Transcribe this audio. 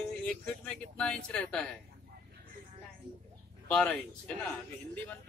एक फीट में कितना इंच रहता है? 12 इंच, है ना। अभी हिंदी।